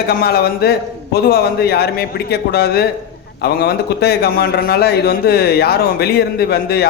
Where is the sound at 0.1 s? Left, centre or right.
Left.